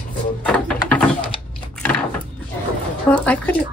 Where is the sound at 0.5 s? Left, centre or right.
Centre.